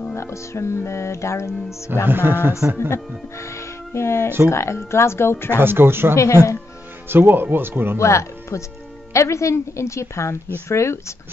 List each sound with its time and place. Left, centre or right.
0.1 s music: left
2.0 s speech: right
2.9 s speech: left
5.6 s speech: right
6.1 s speech: left
7.1 s speech: right
8.0 s music: left
9.1 s a woman's voice: left
10.7 s music: left